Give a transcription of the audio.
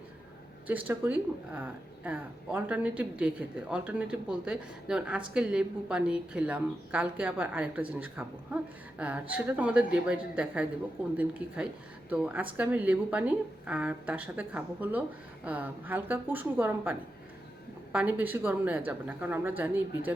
চেষ্টা করি alternative day খেতে। অল্টারনেটিভ বলতে যেমন আজকে লেবু পানি খেলাম, কালকে আবার আরেকটা জিনিস খাবো, হ্যাঁ, সেটা তোমাদের day by day দেখায় দেবো কোন দিন কী খাই। তো আজকে আমি লেবু পানি আর তার সাথে খাবো হলো হালকা কুসুম গরম পানি। পানি বেশি গরম নেওয়া যাবে না, কারণ আমরা জানি।